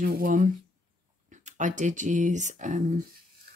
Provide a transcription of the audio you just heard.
One, I did use